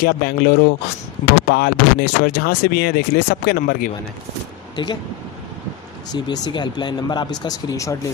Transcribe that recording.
कि आप बेंगलुरु, भोपाल, भुवनेश्वर जहाँ से भी हैं देख लीजिए, सबके नंबर गिवन है, ठीक है। CBSE का हेल्पलाइन नंबर, आप इसका स्क्रीनशॉट ले।